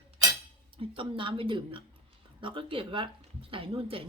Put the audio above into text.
ต้มน้ำไว้ดื่มนะ เราก็เก็บไว้ใส่นู่นใส่